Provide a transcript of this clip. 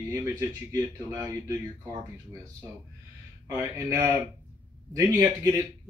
Image that you get to allow you to do your carvings with. So, all right, and then you have to get it.